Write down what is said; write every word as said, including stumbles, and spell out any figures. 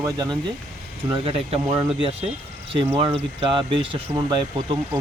সবাই জানেন যে চুনারুঘাটে একটা মরা নদী আছে, সেই মরা নদীটা ব্যারিস্টার সুমন ভাই প্রথম।